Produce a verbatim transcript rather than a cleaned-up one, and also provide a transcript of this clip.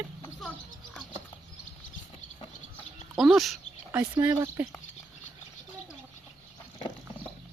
Onur, Aysima'ya bak be.